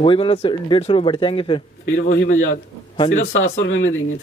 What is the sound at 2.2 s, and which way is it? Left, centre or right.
A man's voice, left.